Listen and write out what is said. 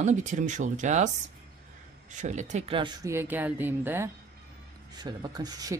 Bitirmiş olacağız. Şöyle tekrar şuraya geldiğimde şöyle bakın şu şekilde.